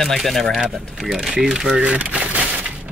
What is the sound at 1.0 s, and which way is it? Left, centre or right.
Speech, centre.